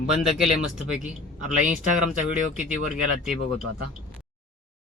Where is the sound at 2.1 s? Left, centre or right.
Left.